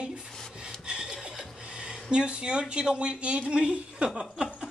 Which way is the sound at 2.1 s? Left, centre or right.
Right.